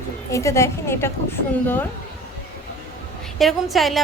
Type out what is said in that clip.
এটা দেখেন, এটা খুব সুন্দর। এরকম চাইলে।